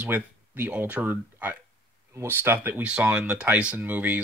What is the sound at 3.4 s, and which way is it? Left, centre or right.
Speech, right.